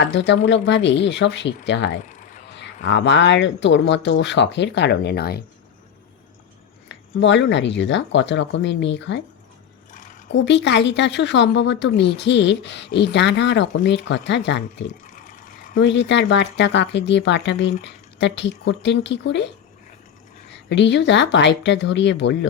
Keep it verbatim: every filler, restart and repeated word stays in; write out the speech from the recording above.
বাধ্যতামূলকভাবেই এসব শিখতে হয়, আমার তোর মতো শখের কারণে নয়। বলো না রিজুদা, কত রকমের মেঘ হয়? কবি কালিদাসও সম্ভবত মেঘের এই নানা রকমের কথা জানতেন, নইলে তার বার্তা কাকে দিয়ে পাঠাবেন তা ঠিক করতেন কি করে? রিজুদা পাইপটা ধরিয়ে বলল,